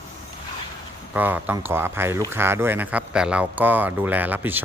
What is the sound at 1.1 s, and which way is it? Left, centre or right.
Speech, centre.